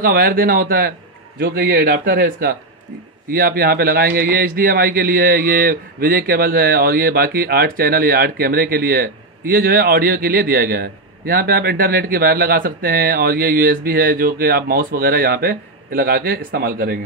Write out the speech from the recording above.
का वायर देना होता है, जो कि ये एडाप्टर है इसका, ये आप यहाँ पे लगाएंगे। ये HDMI के लिए है, ये वीजे केबल है और ये बाकी 8 चैनल, ये 8 कैमरे के लिए है। ये जो है ऑडियो के लिए दिया गया है। यहाँ पे आप इंटरनेट की वायर लगा सकते हैं और ये USB है जो कि आप माउस वगैरह यहाँ पे लगा के इस्तेमाल करेंगे।